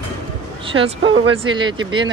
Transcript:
Сейчас повывозили эти bin